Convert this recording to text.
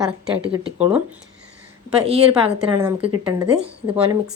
കറക്റ്റായിട്ട് കിട്ടിക്കോളും. അപ്പോൾ ഈ ഒരു പാകത്തിനാണ് നമുക്ക് കിട്ടേണ്ടത്. ഇതുപോലെ മിക്സ്.